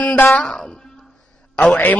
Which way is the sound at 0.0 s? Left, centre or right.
Left.